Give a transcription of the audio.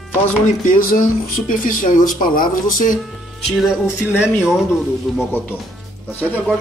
Faz uma limpeza superficial. Em outras palavras, você tira o filé mignon do mocotó. Tá certo? E agora